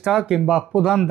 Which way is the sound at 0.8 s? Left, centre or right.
Centre.